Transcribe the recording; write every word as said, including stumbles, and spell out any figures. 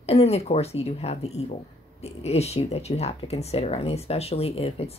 And then, of course, you do have the evil issue that you have to consider. I mean, especially if it's